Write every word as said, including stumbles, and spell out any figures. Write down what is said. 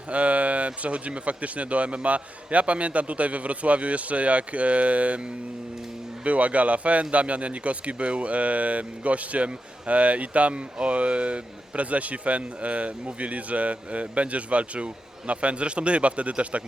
E, przechodzimy faktycznie do M M A. Ja pamiętam tutaj we Wrocławiu jeszcze, jak e, była gala F E N, Damian Janikowski był e, gościem e, i tam o, prezesi F E N e, mówili, że e, będziesz walczył na F E N. Zresztą ty chyba wtedy też tak